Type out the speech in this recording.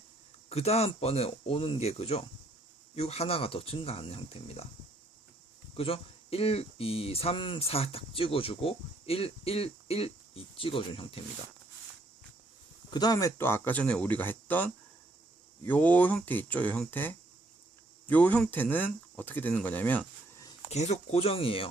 그 다음번에 오는 게, 그죠? 6 하나가 더 증가하는 형태입니다. 그죠? 1, 2, 3, 4 딱 찍어주고 1, 1, 1, 2 찍어준 형태입니다. 그 다음에 또 아까 전에 우리가 했던 요 형태 있죠? 요 형태. 요 형태는 어떻게 되는 거냐면 계속 고정이에요.